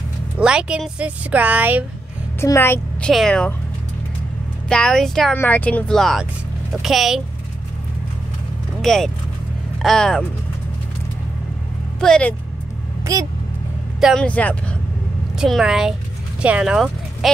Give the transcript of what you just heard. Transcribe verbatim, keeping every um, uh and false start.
Like and subscribe to my channel, Valley Star Martin Vlogs, okay? Good. Um, put a good thumbs up to my channel.